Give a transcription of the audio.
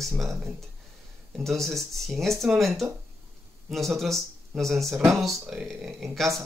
Aproximadamente. Entonces, si en este momento nosotros nos encerramos en casa.